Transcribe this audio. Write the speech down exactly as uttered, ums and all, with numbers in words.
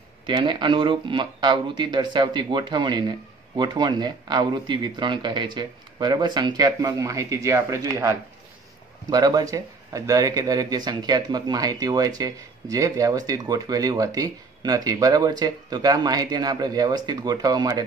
તેને અનુરૂપ આવૃત્તિ દર્શાવતી ગોઠવણીને ગોઠવણને આવૃત્તિ વિતરણ કહે છે, બરાબર? સંખ્યાત્મક માહિતી જે આપણે જોઈએ હાલ, બરાબર છે, દરેકે દરેક જે સંખ્યાત્મક માહિતી હોય છે જે વ્યવસ્થિત ગોઠવેલી હોતી નથી, બરાબર છે? તો કે આ માહિતીને આપણે વ્યવસ્થિત ગોઠવવા માટે.